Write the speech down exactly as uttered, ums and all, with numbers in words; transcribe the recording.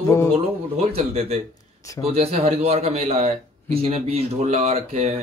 वो ढोलों ढोल चलते थे। अच्छा। तो जैसे हरिद्वार का मेला है, किसी ने बीस ढोल लगा रखे हैं।